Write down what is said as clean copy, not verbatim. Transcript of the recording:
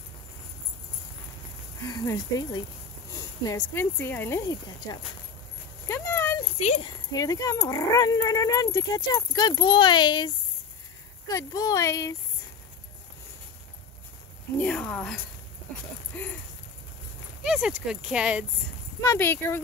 There's Bailey. There's Quincy. I knew he'd catch up. Come on, see? Here they come. Run, run, run, run to catch up. Good boys. Good boys. Yeah. You're such good kids. Come on, Baker. We're